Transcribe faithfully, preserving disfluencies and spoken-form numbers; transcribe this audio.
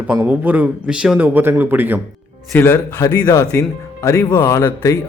இருப்பாங்க. ஒவ்வொரு விஷயம் வந்து ஒவ்வொருத்தங்களுக்கு பிடிக்கும். சிலர் ஹரிதாஸின் அறிவு ஆழத்தை.